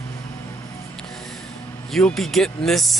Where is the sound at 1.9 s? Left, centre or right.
Centre.